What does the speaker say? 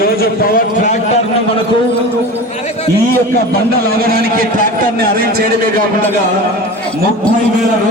రోజు power tractor ను మనకు ఈ యొక్క బండ లాగడానికి ట్రాక్టర్ ని అరేంజ్ చేయడమే కాకుండా 30,000.